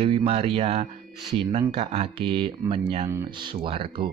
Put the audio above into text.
Dewi Maria sinengkakake menyang swarga.